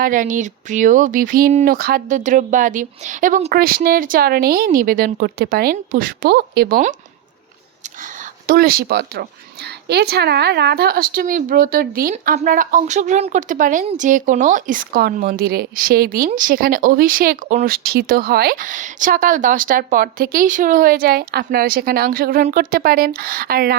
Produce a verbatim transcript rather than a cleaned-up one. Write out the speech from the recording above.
রানীর প্রিয় বিভিন্ন খাদ্যদ্রব্যাদি এবং কৃষ্ণের চরণে নিবেদন করতে পারেন পুষ্প এবং তুলসীপত্র। এছাড়া রাধা অষ্টমী ব্রতর দিন আপনারা অংশগ্রহণ করতে পারেন যে কোনো ইস্কন মন্দিরে। সেই দিন সেখানে অভিষেক অনুষ্ঠিত হয়, সকাল দশটার পর থেকেই শুরু হয়ে যায়, আপনারা সেখানে অংশগ্রহণ করতে পারেন। আর।